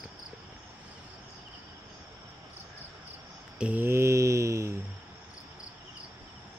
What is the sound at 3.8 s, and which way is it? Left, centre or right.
Mantra, right.